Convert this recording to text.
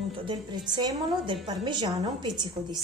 Del prezzemolo, del parmigiano, un pizzico di